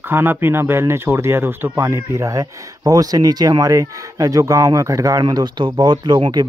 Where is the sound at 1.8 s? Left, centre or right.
Right.